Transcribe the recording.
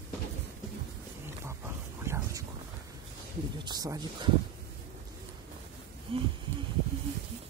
Папа малявочку ведет в садик.